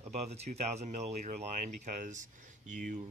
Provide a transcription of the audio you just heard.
Above the 2,000 milliliter line because you